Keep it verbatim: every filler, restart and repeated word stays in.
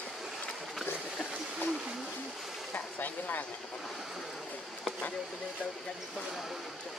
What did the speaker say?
កាក់ស្អែងវាឡើងហ្នឹង យើងទៅទៅញ៉ាំនេះបងឡើងរួចចុះ។